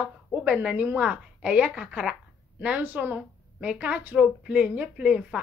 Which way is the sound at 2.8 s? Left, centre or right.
Right.